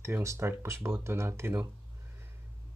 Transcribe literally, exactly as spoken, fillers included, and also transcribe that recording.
Ito yung start push button natin, no?